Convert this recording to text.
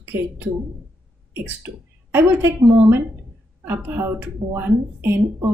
K2 x2. I will take moment about one end of